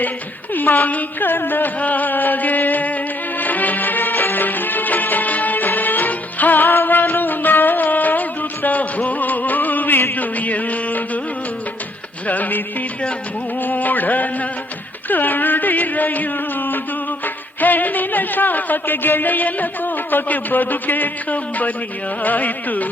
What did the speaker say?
ಮಂಕನ ಹಾಗೆ. ಹಾವನು ನೋಡುತ್ತ ಹೂವಿದು ಎಂದು ಭ್ರಮಿಸಿದ ಮೂಢನ ಕಂಡಿರಯುವುದು. ಹೆಣ್ಣಿನ ಶಾಪಕ್ಕೆ ಗೆಳೆಯನ ಕೋಪಕ್ಕೆ ಬದುಕೆ ಕಂಬನಿಯಾಯಿತು.